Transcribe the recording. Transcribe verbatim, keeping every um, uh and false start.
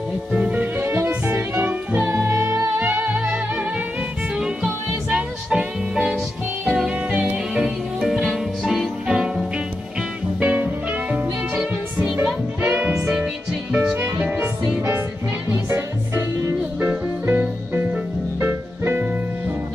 É tudo que eu não sei contar. São coisas lindas que eu tenho pra te dar. Vem de mansinho atrás e me diz que é impossível ser feliz sozinho.